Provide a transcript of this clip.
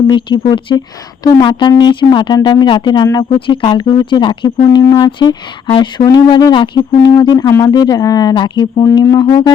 বৃষ্টি পড়ছে। তো মাটন নিয়ে এসে মাটনটা আমি রাতে রান্না করছি। কালকে হচ্ছে রাখি পূর্ণিমা আছে, আর শনিবারে রাখি পূর্ণিমা দিন আমাদের রাখি পূর্ণিমা হোক আর।